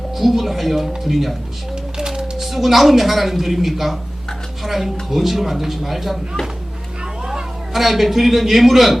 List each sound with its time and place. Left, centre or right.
0.2 s speech: centre
1.7 s a sound: right
2.4 s speech: centre
7.7 s speech: centre